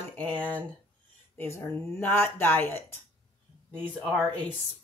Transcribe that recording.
And these are not diet. These are a